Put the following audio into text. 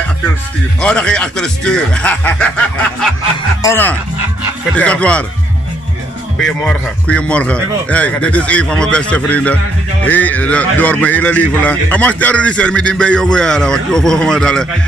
Achter het stuur. Oh, dan ga je achter het stuur. Onga, is dat waar? Goedemorgen. Goedemorgen. Hey, dit is een van mijn beste vrienden. Hey, door mijn hele leven lang. Amas terroriseer me die bij jou, ja, wat ik over.